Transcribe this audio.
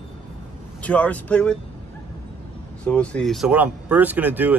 2 hours to play with. So we'll see. So what I'm first gonna do